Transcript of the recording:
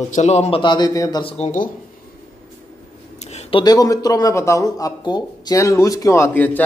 तो चलो हम बता देते हैं दर्शकों को। तो देखो मित्रों, मैं बताऊं आपको चैन लूज क्यों आती है।